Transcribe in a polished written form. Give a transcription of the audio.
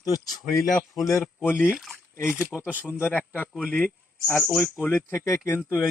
তো ছইলা ফুলের কলি, এই যে কত সুন্দর একটা কলি, আর ওই কলি থেকে কিন্তু এই।